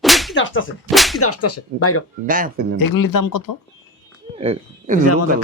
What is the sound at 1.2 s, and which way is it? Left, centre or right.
Speech, left.